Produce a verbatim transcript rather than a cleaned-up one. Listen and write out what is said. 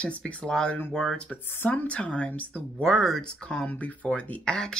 Speaks louder than words, but sometimes the words come before the action.